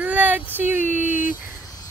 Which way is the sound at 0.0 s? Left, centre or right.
Centre.